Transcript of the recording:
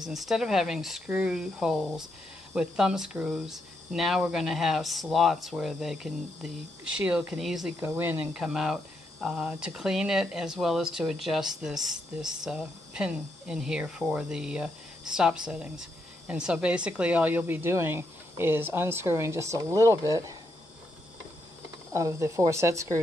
Instead of having screw holes with thumb screws, now we're going to have slots where the shield can easily go in and come out to clean it, as well as to adjust this pin in here for the stop settings. And so basically all you'll be doing is unscrewing just a little bit of the four set screws.